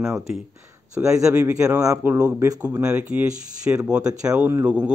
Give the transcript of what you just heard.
होती। So guys अभी भी कह रहा हूँ, आपको लोग बेवकूफ़ बना रहे कि ये शेयर बहुत अच्छा है, उन लोगों को।